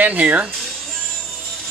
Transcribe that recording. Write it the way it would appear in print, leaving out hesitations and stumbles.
In here.